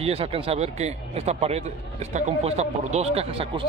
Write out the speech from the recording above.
Y ya se alcanza a ver que esta pared está compuesta por dos cajas acústicas.